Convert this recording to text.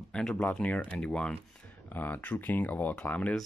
Enter Bloodnier and the one True King of All Calamities.